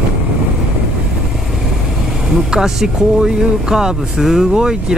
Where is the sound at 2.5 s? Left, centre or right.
Centre.